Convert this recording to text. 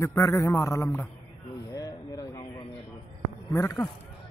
देख पैर कैसे मार रहा लमडा। यही है मेरा गाँव का, मेरठ का।